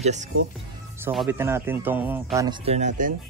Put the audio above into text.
Jesco. So kabit na natin tong canister natin.